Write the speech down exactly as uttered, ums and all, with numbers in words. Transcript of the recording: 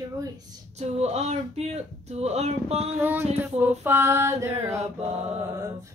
Your voice. To our beau- to our bountiful Father above.